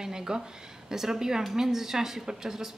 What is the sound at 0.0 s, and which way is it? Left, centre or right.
Speech, centre.